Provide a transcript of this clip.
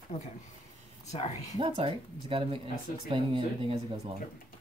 Okay. Sorry. No, it's alright. Just gotta make explaining everything as it goes along.